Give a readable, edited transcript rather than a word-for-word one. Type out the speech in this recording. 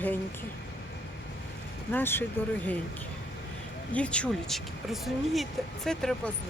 Дорогенькі, наші дорогенькі, дівчулечки, розумієте, це треба.